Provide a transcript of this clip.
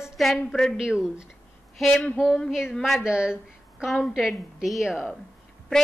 And produced him whom his mother counted dear.